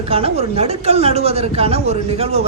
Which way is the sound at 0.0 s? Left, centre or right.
Right.